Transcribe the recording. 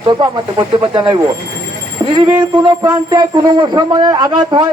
করবো, আমাদের প্রতিবাদ জানাইব। পৃথিবীর কোনো প্রান্তে কোনো মুসলমানের আঘাত হয়।